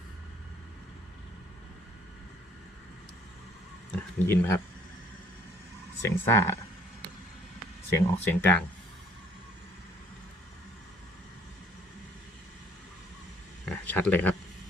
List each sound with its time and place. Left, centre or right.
3.9 s speech: centre
6.0 s speech: centre
7.9 s speech: centre
13.7 s a sound: centre